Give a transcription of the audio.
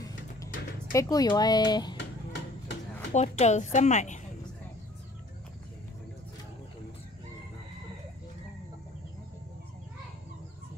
Cái cú rồi qua trời sao mày.